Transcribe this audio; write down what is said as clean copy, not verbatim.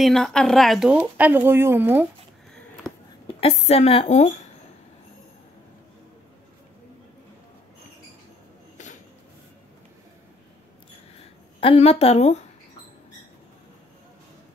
الرعد، الغيوم، السماء، المطر.